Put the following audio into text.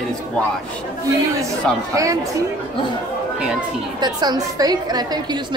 It is gouache. You use Sometimes. Pantene? Pantene. That sounds fake, and I think you just